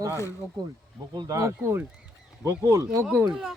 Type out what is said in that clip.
Okul, Okul. Bokul Das. Okul. Gokul. Okul.